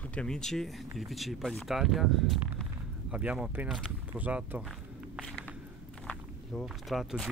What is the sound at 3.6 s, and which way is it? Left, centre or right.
Speech, right.